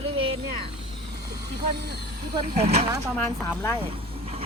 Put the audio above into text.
ริเวณเนี่ย ที่เพิ่นถมนะคะ ประมาณ3ไร่